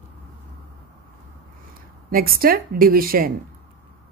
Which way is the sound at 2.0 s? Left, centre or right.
Right.